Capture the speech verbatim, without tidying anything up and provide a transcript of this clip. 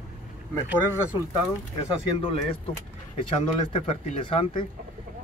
Mejores resultados es haciéndole esto, echándole este fertilizante.